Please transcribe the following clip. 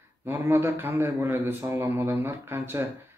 Normada qanday bo'ladi? Sog'lom odamlar qancha?